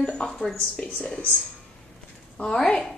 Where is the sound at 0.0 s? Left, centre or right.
Centre.